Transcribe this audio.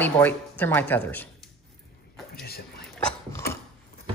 Boy, they're my feathers. What is it, Mike?